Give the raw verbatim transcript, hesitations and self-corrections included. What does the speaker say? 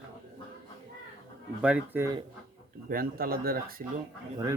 বাড়িতে ভ্যান তালা দিয়ে রাখছিল ঘরের।